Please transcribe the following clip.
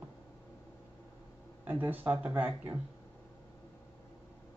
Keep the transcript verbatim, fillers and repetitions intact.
And then start the vacuum.